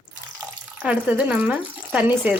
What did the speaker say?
அடுத்தது நம்ம தண்ணி.